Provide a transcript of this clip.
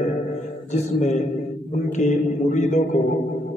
जिसमें उनके मुरीदों को।